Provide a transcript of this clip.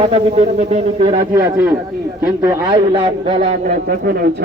মেনে নিতে রাজি আছি, কিন্তু I love বলা আমরা কখনোই।